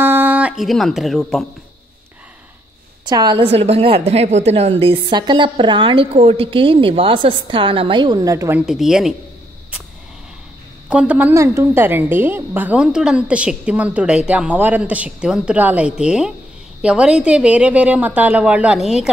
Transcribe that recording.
ఇది మంత్రరూపం. చాలా సులభంగా అర్థమైపోతూనే ఉంది. సకల ప్రాణికోటికి నివాస స్థానమై ఉన్నటువంటిది అని. కొంతమంది అంటుంటారండి, భగవంతుడంత శక్తిమంతుడైతే, అమ్మవారంత శక్తివంతురాలైతే, ఎవరైతే వేరే వేరే మతాల వాళ్ళు అనేక